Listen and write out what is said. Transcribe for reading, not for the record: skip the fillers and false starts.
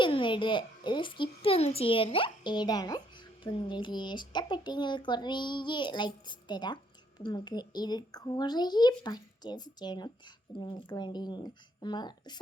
ഒന്നും ഇത് സ്കിപ്പ് ഒന്നും ചെയ്യരുത്, ഏടാണ്. അപ്പോൾ നിങ്ങൾക്ക് ഇഷ്ടപ്പെട്ടെങ്കിൽ കുറേ ലൈക്സ് തരാം. അപ്പം നമുക്ക് ഇത് കുറേ പർച്ചേസ് ചെയ്യണം. അപ്പം നിങ്ങൾക്ക് വേണ്ടി നമ്മൾ.